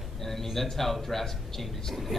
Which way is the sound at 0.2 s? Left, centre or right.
Centre.